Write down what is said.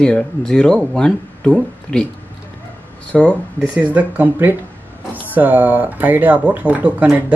0 1 2 3. So this is the complete idea about how to connect the.